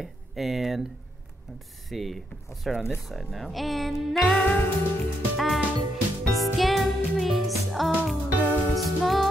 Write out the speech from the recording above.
And let's see, I'll start on this side now. And now I just can't miss all those moments.